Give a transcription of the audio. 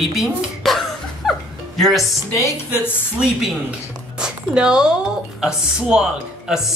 Sleeping? You're a snake that's sleeping. No. A slug. A